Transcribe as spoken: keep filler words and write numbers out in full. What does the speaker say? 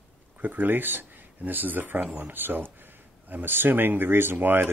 quick release, and this is the front one. So I'm assuming the reason why